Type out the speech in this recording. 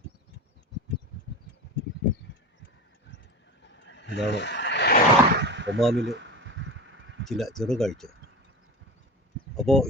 ഇതാണ് ഒമാനിലെ ചില ചെറുകാഴ്ച. അപ്പോൾ.